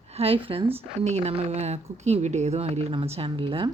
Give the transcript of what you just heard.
Hi friends, இன்றைக்கி நம்ம cooking video எதுவும் இல்லை நம்ம சேனலில்.